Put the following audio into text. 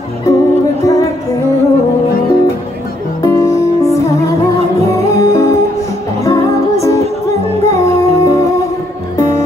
고백할게요. 사랑해 말하고 싶은데.